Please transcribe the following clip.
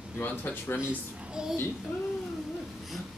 You want to touch Remy's feet?